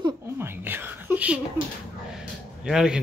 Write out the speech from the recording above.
Oh my gosh. You're out of control.